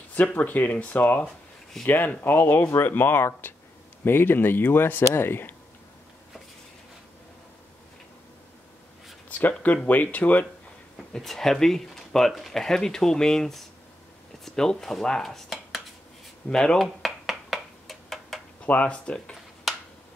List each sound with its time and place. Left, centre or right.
0.1 s speech: left
5.0 s speech: left
9.3 s speech: left
11.1 s speech: centre
16.4 s speech: centre
16.8 s a sound: centre
18.6 s speech: left